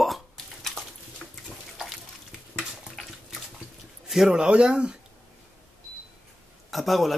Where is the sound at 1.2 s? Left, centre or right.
Centre.